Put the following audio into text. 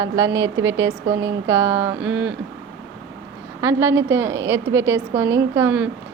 అంట్లన్నీ ఎత్తి పెట్టేసుకొని ఇంకా అంట్లన్నీ ఎత్తి పెట్టేసుకొని ఇంకా.